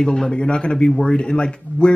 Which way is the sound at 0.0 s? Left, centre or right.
Centre.